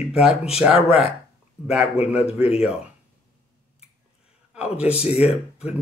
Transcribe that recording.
Pack from Chiraq, back with another video. I was just sitting here putting